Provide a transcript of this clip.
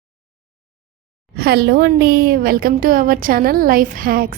Hello అండి, welcome to our channel life hacks.